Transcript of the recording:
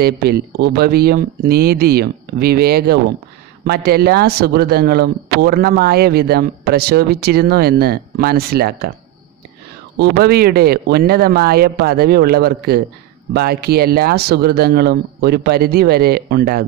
തേപ്പിൽ ഉപവിയും നീതിയും വിവേകവും മറ്റെല്ലാ സുകൃതങ്ങളും പൂർണ്ണമായ വിധം പ്രശോഭിച്ചിരുന്നു എന്ന് മനസ്സിലാക്കാം. ഉപവിയുടെ ഉന്നതമായ പദവി ഉള്ളവർക്ക് ബാക്കി എല്ലാ സുകൃതങ്ങളും ഒരു പരിധിവരെ ഉണ്ടാകും.